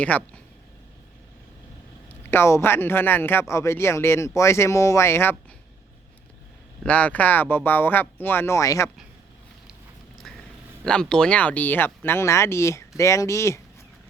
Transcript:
ครับ9,000เท่านั้นครับ เอาไปเลี้ยงเลนปล่อยเซโมไว้ครับ ราคาเบาๆครับงัวหน่อยครับ ลำตัวยาวดีครับหนังหนาดี แดงดี